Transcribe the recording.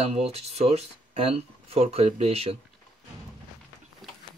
Voltage source and for calibration.